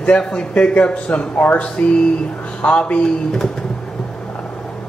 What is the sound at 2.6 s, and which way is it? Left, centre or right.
Speech, left.